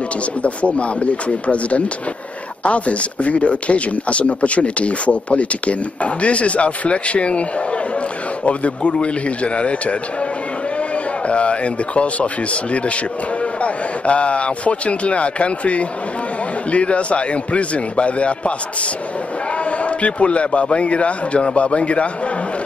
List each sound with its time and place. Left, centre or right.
0.4 s speech: left
8.5 s speech: left
11.2 s speech: left
13.6 s speech: left
19.8 s speech: left